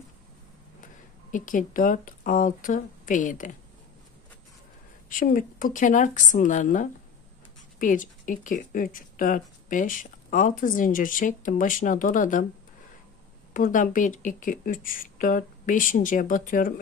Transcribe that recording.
2, 4, 6 ve 7. Şimdi bu kenar kısımlarını 1, 2, 3, 4, 5, 6 zincir çektim. Başına doladım. Buradan 1, 2, 3, 4, 5.ye batıyorum.